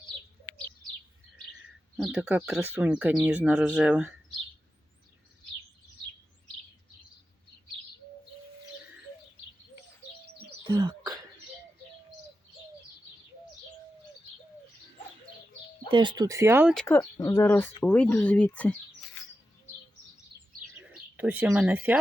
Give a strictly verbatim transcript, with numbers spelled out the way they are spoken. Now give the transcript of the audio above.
Ось така красунька ніжна рожева. Так. Теж тут фіалочка. Зараз вийду звідси. Тут ще в мене фіалочка.